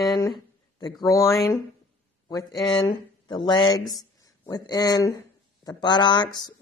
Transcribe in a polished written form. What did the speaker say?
The groin, within the legs, within the buttocks.